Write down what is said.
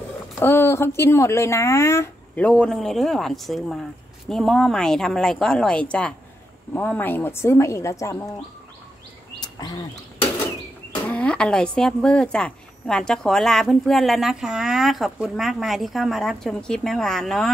เออ เขากินหมดเลยนะ โลนึงเลยเด้อ หวานซื้อมา นี่หม้อใหม่ทำอะไรก็อร่อยจ้ะ หม้อใหม่หมด ซื้อมาอีกแล้วจ้ะหม้อ อร่อยแซ่บเวอร์จ้ะ หวานจะขอลาเพื่อนๆแล้วนะคะ ขอบคุณมากมายที่เข้ามารับชมคลิปแม่หวานเนาะ